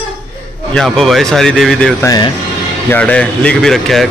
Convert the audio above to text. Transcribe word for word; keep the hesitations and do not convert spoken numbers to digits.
यहाँ पर भाई सारी देवी देवताएं हैं, यहाँ लिख भी रखा है।